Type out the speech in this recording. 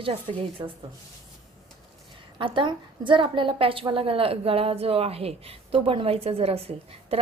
जास्त घ्यायचं असतं. आता जर आपल्याला पॅचवाला गळा जो आहे तो बनवायचा जर असेल तर.